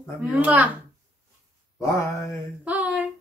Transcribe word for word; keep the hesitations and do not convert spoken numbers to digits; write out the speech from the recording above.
Love you Mwah. All. Bye. Bye.